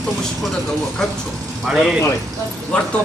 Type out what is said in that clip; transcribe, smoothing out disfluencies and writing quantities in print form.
તો હું શિકોતર દઉં વખત છું. વર્તો.